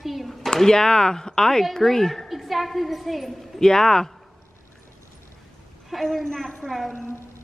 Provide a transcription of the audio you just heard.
Team. Yeah, I agree. Exactly the same. Yeah. I learned that from